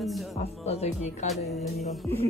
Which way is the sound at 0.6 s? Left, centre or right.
Left.